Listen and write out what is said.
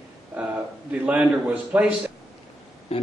The lander was placed. And